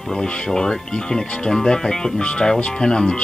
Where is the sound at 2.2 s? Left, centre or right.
Left.